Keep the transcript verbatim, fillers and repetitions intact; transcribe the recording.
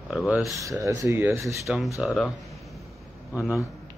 और बस ऐसे ही है सिस्टम सारा, है ना।